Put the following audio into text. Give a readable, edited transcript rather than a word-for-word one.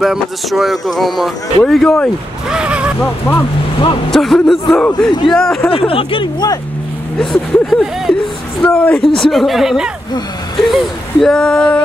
Bama destroy Oklahoma. Where are you going? No, Mom, Mom. Jump in the snow. Yeah. Dude, I'm getting wet. Snow angel. Yeah.